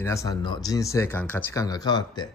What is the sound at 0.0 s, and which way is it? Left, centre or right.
A man's voice, centre.